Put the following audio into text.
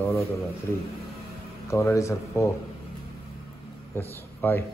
Down అవుతున్నా 3, come ready sir 4, yes 5.